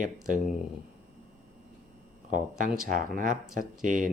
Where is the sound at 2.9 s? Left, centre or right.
Right.